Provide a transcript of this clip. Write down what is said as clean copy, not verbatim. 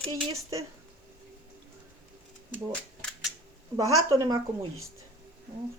Їсти, бо багато нема кому їсти. Ну,